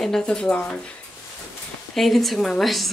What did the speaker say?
Another vlog. I even took my lashes.